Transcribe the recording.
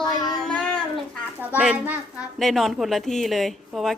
มากเลยครับสบายมากครับ ได้นอนคนละที่เลย เพราะว่า